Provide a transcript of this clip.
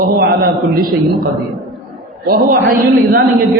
வஹுவ அலா குல்லி ஷைஇன் கதீர். வஹுவ ஹய்யுன், இதான் நீங்க.